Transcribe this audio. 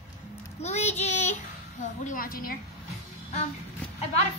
Luigi! What do you want, Junior? I bought a